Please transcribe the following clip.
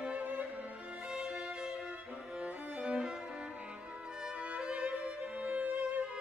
(no speech)